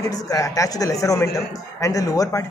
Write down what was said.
It is attached to the lesser omentum and the lower part.